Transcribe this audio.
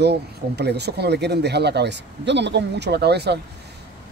Completo. Eso es cuando le quieren dejar la cabeza. Yo no me como mucho la cabeza.